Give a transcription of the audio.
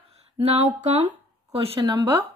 Now come question number